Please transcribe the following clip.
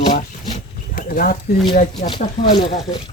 রাত্রি 1টার সময় লোক আসে।